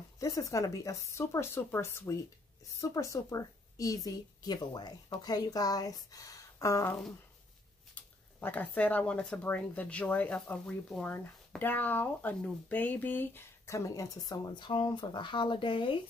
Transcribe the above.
This is going to be a super, super sweet, super, super easy giveaway. Okay, you guys. Like I said, I wanted to bring the joy of a reborn doll, a new baby coming into someone's home for the holidays.